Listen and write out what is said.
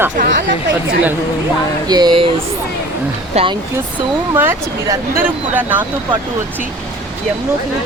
Original. Yes, thank you so much. మీరందరూ కూడా నాతో పాటు వచ్చి యమునోత్రిని.